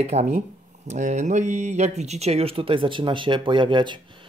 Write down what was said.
Jajkami. No i jak widzicie, już tutaj zaczyna się pojawiać.